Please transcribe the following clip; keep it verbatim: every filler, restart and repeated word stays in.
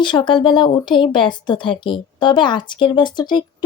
সকালবেলা উঠেই ব্যস্ত থাকি, তবে আজকের ব্যস্ততা একটু।